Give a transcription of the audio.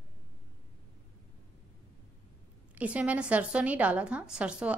इसमें मैंने सरसों नहीं डाला था, सरसों।